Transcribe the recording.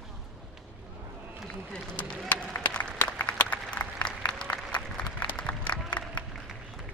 15-13.